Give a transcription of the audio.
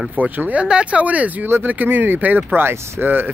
Unfortunately. And that's how it is. You live in a community, you pay the price.